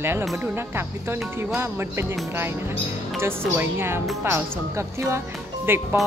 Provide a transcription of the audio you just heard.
แล้วเรามาดูหน้ากากพี่ต้นอีกทีว่ามันเป็นอย่างไรนะคะ จะสวยงามหรือเปล่าสมกับที่ว่าเด็กป.